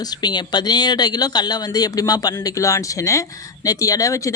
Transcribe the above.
யோசிப்பீங்க, 17.5 கிலோ கடல வந்து எப்படிமா 12 கிலோ ஆனிச்சுன்னு. நேற்று எடை வச்சு.